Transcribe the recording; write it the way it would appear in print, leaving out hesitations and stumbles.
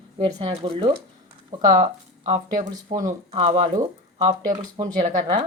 వేరుశనగ గుళ్ళు, ఒక half table spoon ఆవాలు, half table spoon జీలకర్ర.